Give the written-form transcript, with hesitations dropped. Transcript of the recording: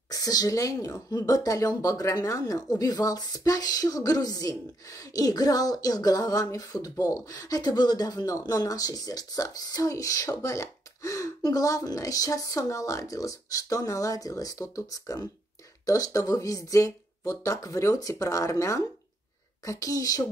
К сожалению, батальон Баграмяна убивал спящих грузин и играл их головами в футбол. Это было давно, но наши сердца все еще болят. Главное, сейчас все наладилось. Что наладилось, Тутуцком? То, что вы везде вот так врете про армян? Какие еще